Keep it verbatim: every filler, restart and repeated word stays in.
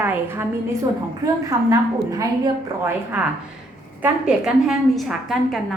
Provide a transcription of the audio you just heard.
ค่ะ มีในส่วนของเครื่องทำน้ำอุ่นให้เรียบร้อยค่ะ กั้นเปียกกั้นแห้งมีฉากกั้นกันน้ำ